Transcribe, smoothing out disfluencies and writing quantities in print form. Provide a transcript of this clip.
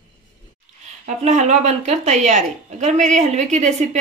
अपना हलवा बनकर तैयार है। अगर मेरी हलवे की रेसिपी।